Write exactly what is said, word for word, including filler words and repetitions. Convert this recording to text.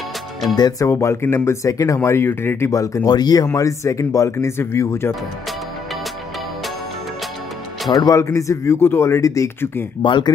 And that's our balcony number second, हमारी utility balcony. और ये हमारी सेकंड बालकनी से व्यू हो जाता है। थर्ड बालकनी से व्यू को तो ऑलरेडी देख चुके हैं। बालकनी।